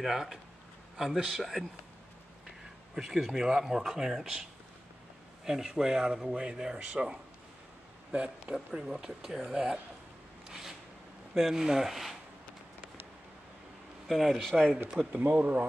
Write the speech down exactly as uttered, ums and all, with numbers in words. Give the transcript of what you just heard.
Out on this side, which gives me a lot more clearance, and it's way out of the way there, so that uh, pretty well took care of that. Then, uh, then I decided to put the motor on.